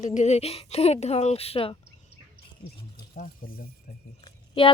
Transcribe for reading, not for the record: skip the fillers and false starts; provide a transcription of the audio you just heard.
তুমি ধ্বংস। কি ধ্বংস তা করলাম তাই কি?